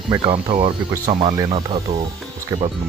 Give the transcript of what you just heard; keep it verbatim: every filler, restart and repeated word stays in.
में काम था और भी कुछ सामान लेना था, तो उसके बाद।